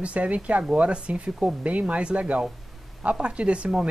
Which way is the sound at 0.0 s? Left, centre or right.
Right.